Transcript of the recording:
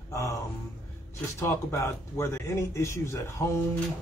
Just talk about, were there any issues at home?